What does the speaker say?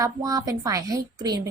รับว่าเป็นฝ่ายให้กรีน